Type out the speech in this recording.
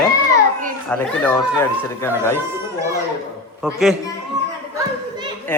അലക്ക് lottery അടിച്ചെടുക്കാണ് guys. Okay.